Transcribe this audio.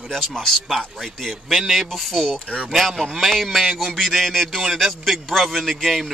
That's my spot right there. Been there before. Now my main man gonna be there in there doing it. That's big brother in the game.